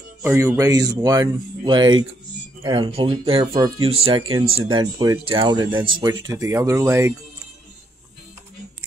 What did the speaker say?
Or you raise one leg and hold it there for a few seconds and then put it down and then switch to the other leg.